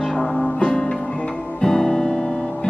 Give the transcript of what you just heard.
천천히.